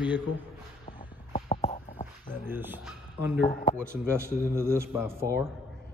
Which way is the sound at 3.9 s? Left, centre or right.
Centre.